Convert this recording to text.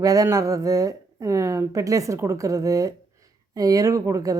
வித நடுறது, பெர்டிலைசர் கொடுக்கறது, எருவு கொடுக்கறது.